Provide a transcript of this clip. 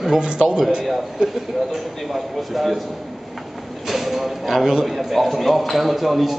Wieväöl stalt 't? 45. Jao, veer Achteraf kan 't waal neet.